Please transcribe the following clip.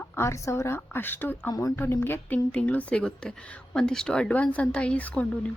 6,000 ಅಷ್ಟು ಅಮೌಂಟು ನಿಮಗೆ ತಿಂಗಳು ತಿಂಗಳು ಸಿಗುತ್ತೆ. ಒಂದಿಷ್ಟು ಅಡ್ವಾನ್ಸ್ ಅಂತ ಈಸ್ಕೊಂಡು ನೀವು.